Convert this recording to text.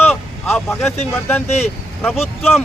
ఆ భగత్ సింగ్ వర్ధంతి ప్రభుత్వం.